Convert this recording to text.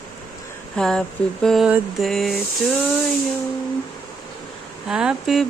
Happy birthday to you. Happy.